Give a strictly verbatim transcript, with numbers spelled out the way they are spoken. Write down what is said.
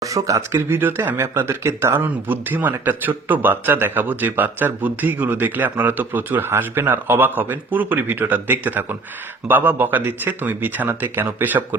দর্শক, আজকের ভিডিওতে আমি আপনাদেরকে দারুণ বুদ্ধিমান একটা ছোট্ট বাচ্চা দেখাবো, যে বাচ্চার বুদ্ধিগুলো দেখলে আপনারা তো প্রচুর হাসবেন আর অবাক হবেন। পুরোপুরি ভিডিওটা দেখতে থাকুন। বাবা বকা দিচ্ছে, তুমি বিছানাতে কেন পেশাব করে।